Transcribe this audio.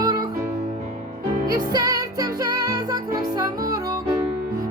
І в серце вже закрався морок.